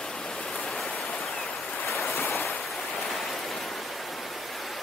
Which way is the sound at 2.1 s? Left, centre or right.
Left.